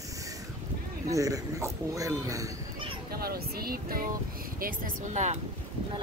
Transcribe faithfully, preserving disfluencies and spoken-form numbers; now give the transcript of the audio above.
Mire, mi juela. Camaroncito. Esta es una, una.